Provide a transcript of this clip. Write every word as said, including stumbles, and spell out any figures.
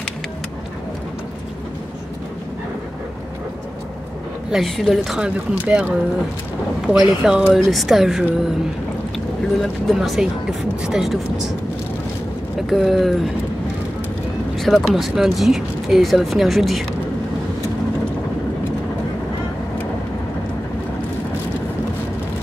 Là, je suis dans le train avec mon père euh, pour aller faire euh, le stage euh, à l'Olympique de Marseille, de foot, stage de foot. Donc, euh, ça va commencer lundi et ça va finir jeudi.